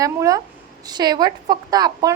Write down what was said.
त्यामुळं शेवट फक्त आपण.